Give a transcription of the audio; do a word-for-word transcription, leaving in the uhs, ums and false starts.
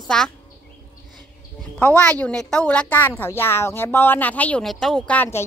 ซะ เพราะว่าอยู่ในตู้แล้วก้านเขายาวไงบอลนะถ้าอยู่ในตู้ก้านจะ